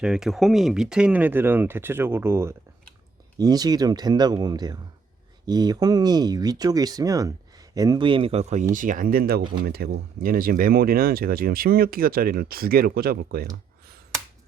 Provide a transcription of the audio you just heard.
자, 이렇게 홈이 밑에 있는 애들은 대체적으로 인식이 좀 된다고 보면 돼요. 이 홈이 위쪽에 있으면 NVMe가 거의 인식이 안 된다고 보면 되고, 얘는 지금 메모리는 제가 지금 16기가짜리를 두 개를 꽂아 볼 거예요.